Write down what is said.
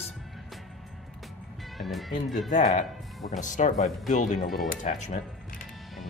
And then into that, we're going to start by building a little attachment. And